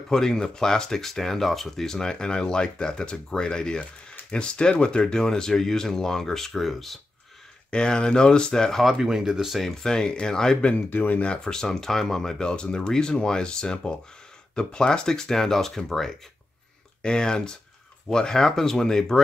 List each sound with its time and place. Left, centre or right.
0.1 s speech: centre
7.7 s speech: centre
8.8 s speech: centre
9.8 s speech: centre
10.9 s speech: left
11.2 s speech: centre